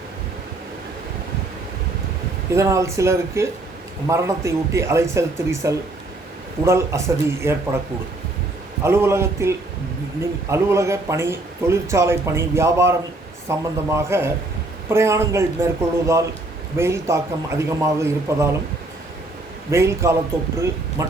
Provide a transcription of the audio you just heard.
இதனால் சிலருக்கு மரணத்தை ஒட்டி அலைச்சல், திரிசல், உடல் அசதி ஏற்படக்கூடும். அலுவலக பணி, தொழிற்சாலை பணி, வியாபாரம் சம்பந்தமாக பிரயாணங்கள் மேற்கொள்வதால் வெயில் தாக்கம் அதிகமாக இருப்பதாலும் வெயில் கால தொற்று.